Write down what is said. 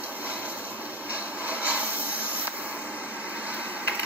(no speech)